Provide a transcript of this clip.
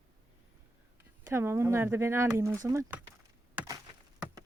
Tamam, onları da ben alayım o zaman.